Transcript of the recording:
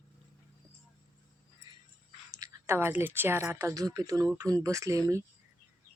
आता वाजले 4. आता झोपेतून उठून बसले मी.